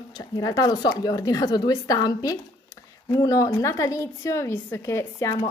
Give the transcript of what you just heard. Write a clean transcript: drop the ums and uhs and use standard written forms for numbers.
Cioè, in realtà lo so, gli ho ordinato due stampi, uno natalizio, visto che siamo